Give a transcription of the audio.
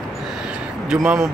Juma.